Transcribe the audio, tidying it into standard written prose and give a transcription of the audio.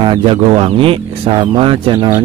Jagowangi sama channelnya.